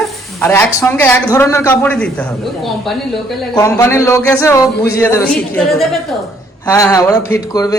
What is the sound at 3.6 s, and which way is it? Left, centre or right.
A man's voice, centre.